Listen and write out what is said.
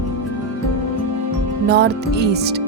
North East.